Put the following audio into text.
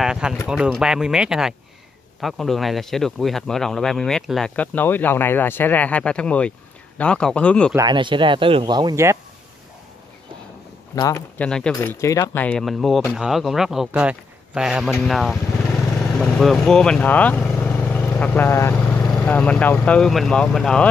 Thành con đường 30 m nha thầy. Đó, con đường này là sẽ được quy hoạch mở rộng là 30 m, là kết nối đầu này là sẽ ra 23 tháng 10. Đó, còn có hướng ngược lại này sẽ ra tới đường Võ Nguyên Giáp. Đó, cho nên cái vị trí đất này mình mua mình ở cũng rất là ok. Và mình vừa mua mình ở, hoặc là mình đầu tư mình ở.